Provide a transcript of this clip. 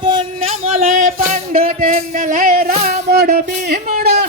పుణ్యములై పండు తిన్నలై రాముడు భీముడు.